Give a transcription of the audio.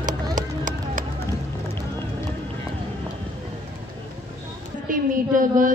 50 meter girls.